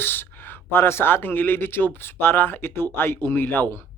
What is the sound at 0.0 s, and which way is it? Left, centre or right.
Speech, left.